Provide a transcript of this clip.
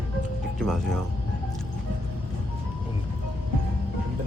찍지 마세요.